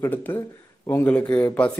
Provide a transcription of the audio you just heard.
கொடுத்து உங்களுக்கு பசி.